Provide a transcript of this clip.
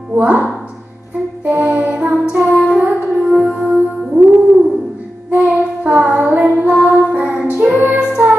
What? And they don't have a clue. Ooh. They fall in love and here's the